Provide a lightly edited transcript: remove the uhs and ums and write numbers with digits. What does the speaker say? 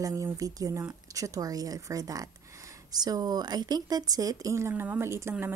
Lang yung video ng tutorial for that. So, I think that's it. Yun lang naman, maliit lang naman.